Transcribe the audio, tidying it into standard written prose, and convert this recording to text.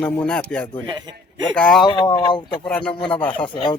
नमुना त्या दोन्ही बरं का. आव आव आव आव, तो पुरा नमुना बस असं.